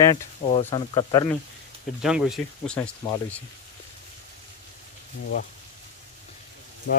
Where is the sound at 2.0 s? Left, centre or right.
Centre.